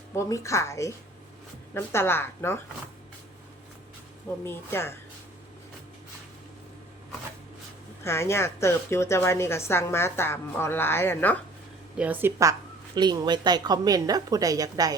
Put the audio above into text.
บ่มีขาย นำตลาดเนาะ บ่มีจ้ะ หายากเติบอยู่ แต่ว่านี่ก็สั่งมาตามออนไลน์อะเนาะ เดี๋ยวสิปักลิงก์ไว้ใต้คอมเมนต์นะ ผู้ใดอยากได้